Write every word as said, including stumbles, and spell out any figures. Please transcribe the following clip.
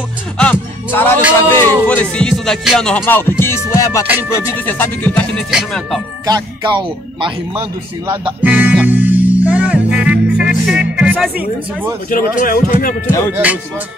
Ah, caralho, travei, foda-se, isso daqui é normal. Que isso é batalha improviso, cê sabe que eu encaixo nesse instrumental. Cacau, mas rimando cilada. Caralho. Foi sozinho, foi sozinho. Continua, continua, é a última mesmo, continua. É a última, é a última.